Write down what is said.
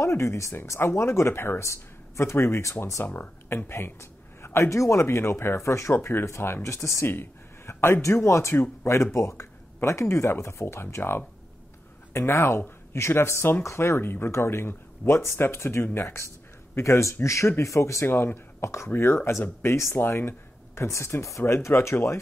Want to do these things. I want to go to Paris for 3 weeks one summer and paint. I do want to be an au pair for a short period of time just to see. I do want to write a book, but I can do that with a full-time job. And now you should have some clarity regarding what steps to do next, because you should be focusing on a career as a baseline, consistent thread throughout your life.